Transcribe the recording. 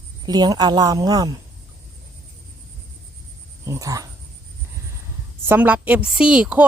เลี้ยงอารามงาม นี่ค่ะ สำหรับ FC โค